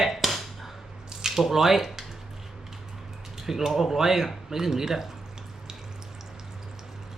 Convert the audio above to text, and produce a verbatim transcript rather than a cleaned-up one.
หกร้อย หกร้อยหกร้อยเองอะไม่ถึงลิตรอะ